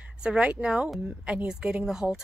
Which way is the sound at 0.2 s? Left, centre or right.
Centre.